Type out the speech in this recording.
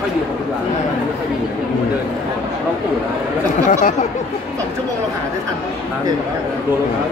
ค่อยดีของทุกร้านไม่ค่อยดีเดิน ต้องตู่แล้ว 2 ชั่วโมงเราหาได้ทันเก่งมาก รวมรองเท้า